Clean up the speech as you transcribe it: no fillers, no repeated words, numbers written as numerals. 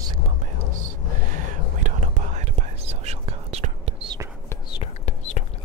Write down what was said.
Sigma males. We don't abide by social construct, struct, struct, struct.